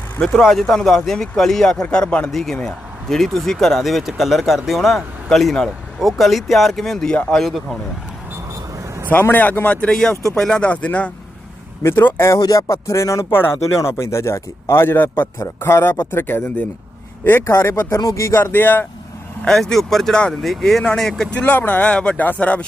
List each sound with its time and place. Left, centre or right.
0.3 s speech: centre
2.3 s speech: centre
9.0 s speech: left
9.9 s speech: centre
11.8 s speech: left
12.5 s speech: left
13.3 s a man's voice: left
13.9 s a man's voice: left
17.4 s a man's voice: left
17.9 s speech: left
18.3 s speech: left
19.5 s speech: centre
21.3 s speech: left